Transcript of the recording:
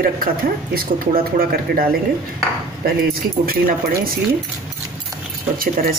रखा था, इसको थोड़ा थोड़ा करके डालेंगे। पहले इसकी गुठली ना पड़े इसलिए इसको अच्छी तरह।